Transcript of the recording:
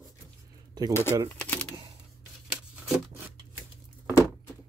Take a look at it.